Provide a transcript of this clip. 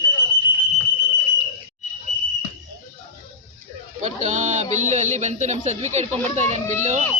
But bill ಅಲ್ಲಿ ಬಂತು. ನಮ್ಮ ಸದ್ವಿಕ ಹಿಡ್ಕೊಂಡ್ ಬರ್ತಾ ಇದ್ದಾನೆ ಬಿಲ್ಲು.